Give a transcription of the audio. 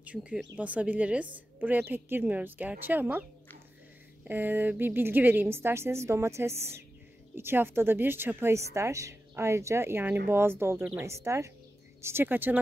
Çünkü basabiliriz. Buraya pek girmiyoruz gerçi ama bir bilgi vereyim isterseniz. Domates 2 haftada bir çapa ister. Ayrıca yani boğaz doldurma ister. Çiçek açana